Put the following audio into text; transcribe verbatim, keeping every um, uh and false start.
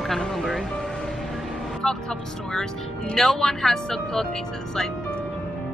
Kind of hungry. Called a couple stores. No one has silk pillowcases. Like.